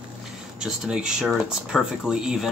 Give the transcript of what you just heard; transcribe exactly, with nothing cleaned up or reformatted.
Just to make sure it's perfectly even.